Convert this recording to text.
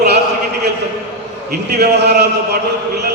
రాత్రికి ఇంటికి వెళ్తారు. ఇంటి వ్యవహారాలతో పాటు పిల్లలు.